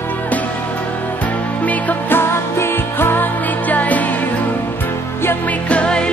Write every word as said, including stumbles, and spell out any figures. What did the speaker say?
มีคำถามที่ค้างในใจอยู่ ยังไม่เคย